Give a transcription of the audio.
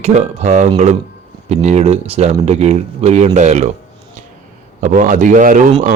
ഭാഗങ്ങളും പിന്നീട് ഇസ്ലാമിന്റെ കീഴിൽ വരികയുണ്ടായല്ലോ. അപ്പോൾ അധികാരവും